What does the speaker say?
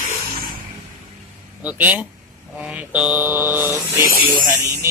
Oke, untuk review hari ini.